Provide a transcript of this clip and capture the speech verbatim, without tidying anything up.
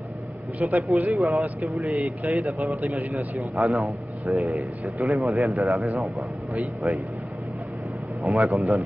Vous sont imposés ou alors est-ce que vous les créez d'après votre imagination? Ah non, c'est tous les modèles de la maison, quoi. Oui. Oui. Au moins qu'on me donne.